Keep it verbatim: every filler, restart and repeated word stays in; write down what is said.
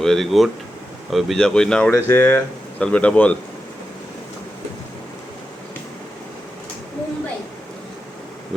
Very good. હવે બીજા કોઈને આવડે છે? ચાલ બેટા, બોલ. મુંબઈ.